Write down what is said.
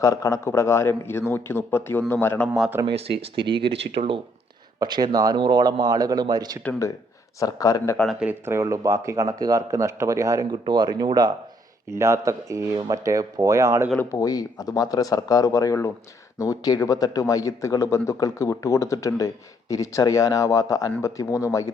കണക്ക് പ്രകാരം 231 മരണം മാത്രമേ സ്ഥിരീകരിച്ചിട്ടുള്ളൂ. പക്ഷേ 400ഓളം ആളുകൾ മരിച്ചിട്ടുണ്ട്. സർക്കാരിന്റെ കണക്കിൽ ഇത്രയേ ഉള്ളൂ. ബാക്കി കണക്കുകാർക്ക് നഷ്ടപരിഹാരം കിട്ടുമോ അറിഞ്ഞുകൂടാ. ഇല്ലാത്ത ഈ മറ്റേ പോയ ആളുകൾ പോയി, അതുമാത്രമേ സർക്കാർ പറയുള്ളൂ. 178 മയ്യത്തുകൾ ബന്ധുക്കൾക്ക് വിട്ടുകൊടുത്തിട്ടുണ്ട്. തിരിച്ചറിയാനാവാത്ത 53 മയ്യത്ത്.